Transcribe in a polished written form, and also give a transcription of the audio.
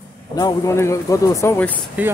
Now we're going to go to the subways here.